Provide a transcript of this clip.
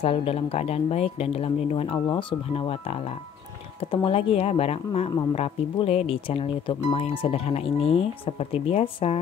Selalu dalam keadaan baik dan dalam lindungan Allah Subhanahu wa Ta'ala. Ketemu lagi ya bareng emak mau merapi bule di channel YouTube emak yang sederhana ini. Seperti biasa,